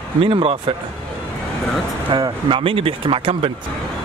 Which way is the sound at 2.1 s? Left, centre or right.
Right.